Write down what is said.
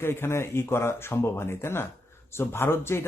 এখানে করা সম্ভব হয়নি, তাই না? সো ভারত যে এটা